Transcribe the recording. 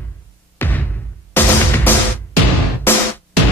(no speech)